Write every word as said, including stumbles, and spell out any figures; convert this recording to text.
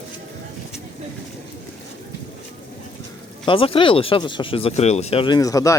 Та закрилось, що це ще щось закрилось, я вже і не згадаю.